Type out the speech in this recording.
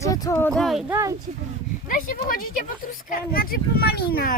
To dajcie. Weźcie, pochodzicie po truskawkach, znaczy po malinach.